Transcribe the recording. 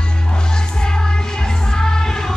Hoje é seu aniversário.